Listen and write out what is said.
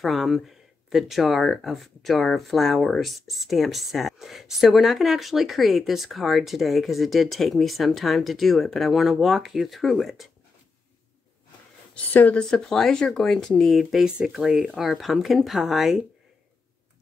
From the Jar of Flowers stamp set. So we're not going to actually create this card today because it did take me some time to do it, but I want to walk you through it. So the supplies you're going to need basically are pumpkin pie,